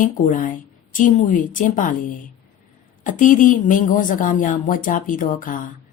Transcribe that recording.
ကိုယ်တိုင်ကြီးမှူး၍ကျင်းပလေတယ်။အသီးသီးမိန့်ခွန်းစကားများမြွက်ကြားပြီးသောအခါ။